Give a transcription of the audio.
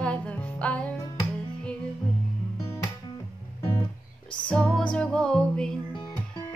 By the fire with you. Our souls are glowing.